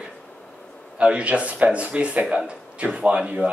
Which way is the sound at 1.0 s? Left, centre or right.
Right.